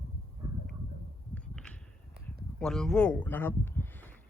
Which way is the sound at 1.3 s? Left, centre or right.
Centre.